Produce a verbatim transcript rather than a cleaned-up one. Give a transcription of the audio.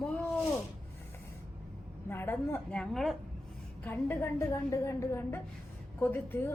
ഓ, നടന്ന് ഞങ്ങൾ കണ്ട് കണ്ട് കണ്ട് കണ്ട് കണ്ട് കൊതി തീർ.